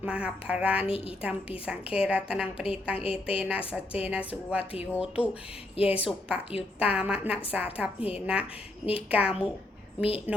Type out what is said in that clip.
mahabbalāni, idampi saṅghe ratanaṃ paṇītaṃ, etena saccena suvatthi hotu. Ye suppayuttā manasā daḷhena, nikkāmino